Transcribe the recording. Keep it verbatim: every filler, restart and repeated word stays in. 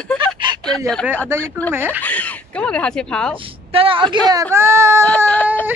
跟住又俾我得一公里啊！咁我哋下次跑。得啦，OK 啊，拜。